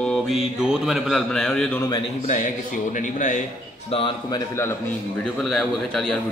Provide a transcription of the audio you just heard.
अभी दो तो मैंने फिलहाल बनाए और ये दोनों मैंने ही बनाए हैं, किसी और ने नहीं बनाए। दान को मैंने फिलहाल अपनी वीडियो पर लगाया हुआ है, चल यार।